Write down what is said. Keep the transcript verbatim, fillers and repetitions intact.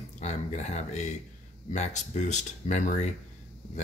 I'm gonna have a max boost memory.